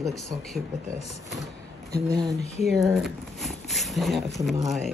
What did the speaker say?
Looks so cute with this. And then here I have my